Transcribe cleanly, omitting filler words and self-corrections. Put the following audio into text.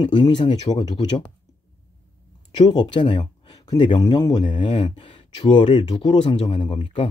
의미상의 주어가 누구죠? 주어가 없잖아요. 근데 명령문은 주어를 누구로 상정하는 겁니까?